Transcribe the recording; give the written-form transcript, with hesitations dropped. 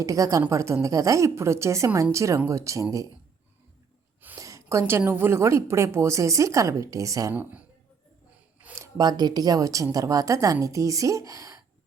లైట్గా కనపడుతుంది కదా, ఇప్పుడు వచ్చేసి మంచి రంగు వచ్చింది. కొంచెం నువ్వులు కూడా ఇప్పుడే పోసేసి కలబెట్టేశాను. బాగా గట్టిగా వచ్చిన తర్వాత దాన్ని తీసి.